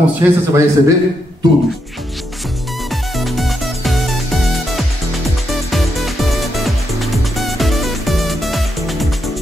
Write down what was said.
Consciência, você vai receber tudo.